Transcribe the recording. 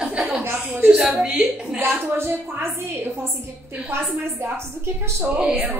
O gato hoje Eu já vi. O gato hoje é quase, eu falo assim, que tem quase mais gatos do que cachorros. É, né?